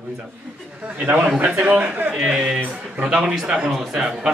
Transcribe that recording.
Behintzat. Eta bueno, bukatzeko, protagonista, bueno, osea,